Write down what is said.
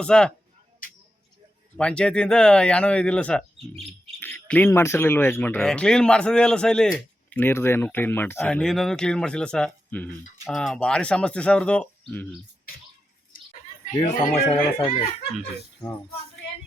Sir, ಪಂಚಾಯತಿಯಿಂದ ಏನೂ ಇದಿಲ್ಲ sir. Clean ಮಾಡಿಸಿರ್ಲಿಲ್ವ ಯಜಮಾನ್ರ? ಕ್ಲೀನ್ ಮಾಡ್ಸೋದೇ ಇಲ್ಲ ಸರ್ ಇಲ್ಲಿ. ನೀರ್ದು ಏನು ಕ್ಲೀನ್ ಮಾಡಿಸಿ? ನೀರನ್ನು ಕ್ಲೀನ್ ಮಾಡ್ಸಿಲ್ಲ ಸರ್. ಭಾರಿ ಸಮಸ್ಯೆ ಸರ್ ಅವ್ರದ್ದು. ನೀರು ಸಮಸ್ಯೆ ಆಗಲ್ಲ ಸರ್ ಇಲ್ಲಿ. ಹಾಂ.